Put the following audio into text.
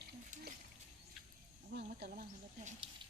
เอาวางไว้กะละมังหั่นแหละแท้